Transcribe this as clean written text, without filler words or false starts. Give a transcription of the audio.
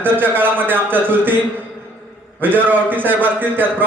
नंतरच्या काळामध्ये आमच्या चुलती विजयराव आवटी साहेब असतील, त्याचप्रमाणे.